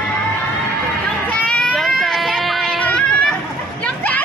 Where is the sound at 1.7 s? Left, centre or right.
Centre.